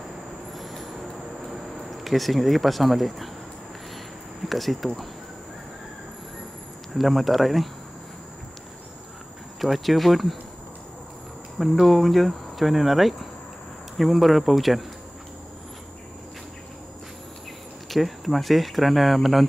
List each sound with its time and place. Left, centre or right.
0.5 s vehicle: centre
1.4 s speech: centre
4.5 s speech: centre
6.9 s speech: centre
9.6 s speech: centre
11.8 s speech: centre
17.8 s speech: centre